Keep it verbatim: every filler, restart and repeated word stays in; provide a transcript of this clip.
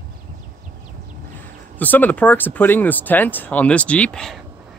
So some of the perks of putting this tent on this Jeep.